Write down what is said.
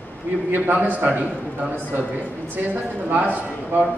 We have done a study, we've done a survey. It says that in the last about